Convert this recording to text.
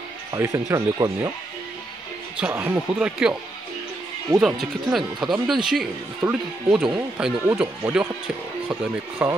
4cm는 안 될 것 같네요. 자, 한번 보도록 할게요. 5단 합체 캐트나인 4단 변신, 솔리드 5종, 다이노 5종, 워리어 합체, 커드메카.